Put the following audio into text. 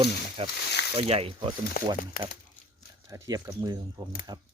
ต้นนะครับ ก็ใหญ่พอสมควรนะครับ ถ้าเทียบกับมือของผมนะครับ